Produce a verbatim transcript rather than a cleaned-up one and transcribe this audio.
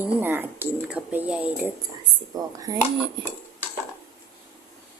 ยิ่งน่ากินเข้าไปใหญ่เด้อจ้ะสิบอกให้